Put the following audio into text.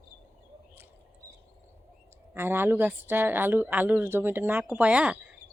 আর আলু গাছটা, আলুর জমিটা না কোপায়া।